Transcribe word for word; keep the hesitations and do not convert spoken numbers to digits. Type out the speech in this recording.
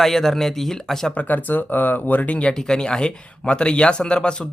ग्राह्य धरण्यात येईल, अशा प्रकारचं वर्डिंग या ठिकाणी आहे. मात्र या संदर्भात सुद्धा.